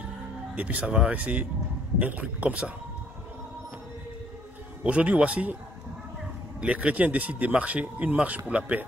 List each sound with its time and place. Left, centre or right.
0.6 s a man's voice: centre
4.8 s speech: centre
6.6 s speech: centre